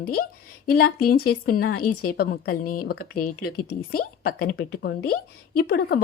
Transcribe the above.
ఇలా క్లీన్ చేసుకున్న ఈ చేప ముక్కల్ని ఒక ప్లేట్లోకి తీసి పక్కన పెట్టుకోండి. ఇప్పుడు ఒక